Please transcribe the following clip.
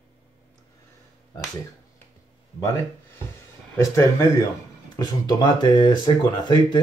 Así, ¿vale? Este en medio es un tomate seco en aceite.